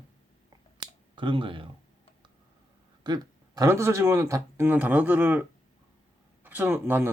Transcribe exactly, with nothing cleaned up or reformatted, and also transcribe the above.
그런 거예요. 그 다른 뜻을 지고 있는, 다- 있는 단어들을 합쳐놨는.